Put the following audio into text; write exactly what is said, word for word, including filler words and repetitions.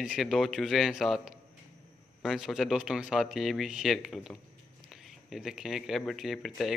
जिसके दो चूज़े हैं साथ। मैंने सोचा दोस्तों के साथ ये भी शेयर कर दूँ। ये देखें, एक रैबिट ये फिरता है।